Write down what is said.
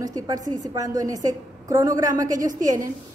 No estoy participando en ese cronograma que ellos tienen.